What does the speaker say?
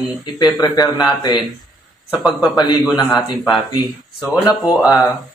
Ipe-prepare natin sa pagpapaligo ng ating puppy. So una po,